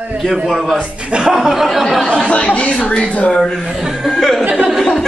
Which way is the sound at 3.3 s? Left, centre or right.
Centre.